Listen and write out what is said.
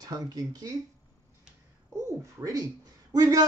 Duncan Keith. Ooh, pretty. We've got